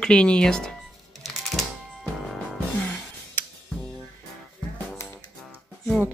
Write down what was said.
Клей не ест. Вот.